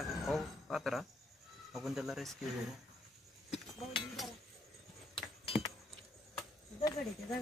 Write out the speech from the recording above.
पाहत राहा, आपण त्याला रेस्क्यू करू.